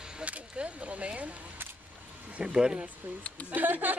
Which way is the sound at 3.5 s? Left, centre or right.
Right.